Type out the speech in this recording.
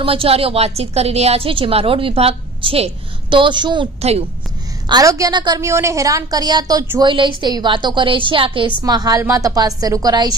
કર્મચારીઓ વાતચીત કરી રહ્યા છે, જેમાં રોડ વિભાગ છે તો શું થયું, આરોગ્યના કર્મીઓને હેરાન કર્યા તો જોઈ લઈશ તેવી વાતો કરે છે. આ કેસમાં હાલમાં તપાસ શરૂ કરાઈ છે.